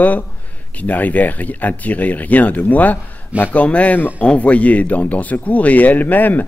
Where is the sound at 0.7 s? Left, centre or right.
Left.